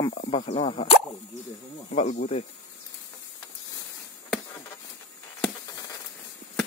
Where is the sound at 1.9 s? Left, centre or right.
Left.